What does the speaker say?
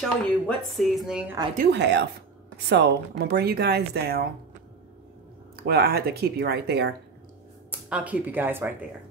Show you what seasoning I do have. So I'm going to bring you guys down. Well, I had to keep you right there. I'll keep you guys right there.